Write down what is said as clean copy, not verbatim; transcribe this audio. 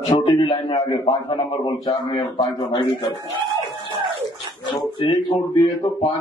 छोटी भी लाइन में आ गए, पांचवा नंबर बोल, चार नहीं है, पांचवा मैं भी करता हूं। तो एक वोट दिए तो 5।